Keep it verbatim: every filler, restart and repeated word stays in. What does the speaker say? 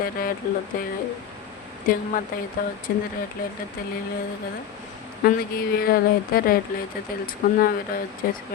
రేట్లు దిగుమతి అయితే వచ్చింది, రేట్లు అయితే తెలియలేదు కదా. అందుకే ఈ వీడియోలో అయితే రేట్లు అయితే తెలుసుకుందాం. ఈరోజు వచ్చేసి.